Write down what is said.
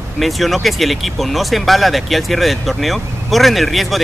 Mencionó que si el equipo no se embala de aquí al cierre del torneo, corren el riesgo de